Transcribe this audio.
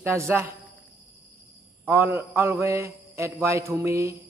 Tazah always advise to me.